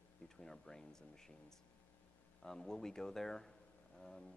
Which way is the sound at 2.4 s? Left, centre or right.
Centre.